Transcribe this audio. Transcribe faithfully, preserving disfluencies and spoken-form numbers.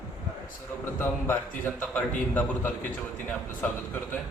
सर्वप्रथम भारतीय जनता पार्टी इंदापूर तालुक्याच्या वतीने आपलं स्वागत करतोय.